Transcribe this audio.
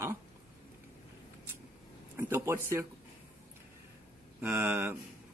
Então pode ser.